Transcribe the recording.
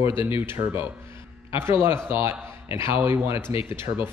The new turbo. After a lot of thought and how we wanted to make the turbo.